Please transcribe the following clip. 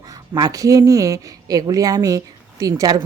মাখিয়ে নিয়ে এগুলি আমি 3-4।